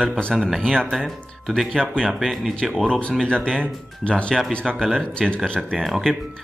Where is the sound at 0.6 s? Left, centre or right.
Centre.